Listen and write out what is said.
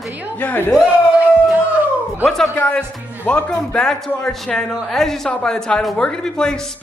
Video? Yeah, I did. What's up, guys? Welcome back to our channel. As you saw by the title, we're gonna be playing